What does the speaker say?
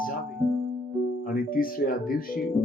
जावे आणि तिसऱ्या दिवशी.